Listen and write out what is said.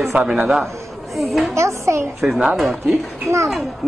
Vocês sabem nadar? Uhum. Eu sei. Vocês nadam aqui? Nada.